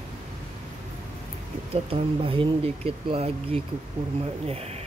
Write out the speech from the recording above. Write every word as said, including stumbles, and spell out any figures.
Kita tambahin dikit lagi ke kurmanya.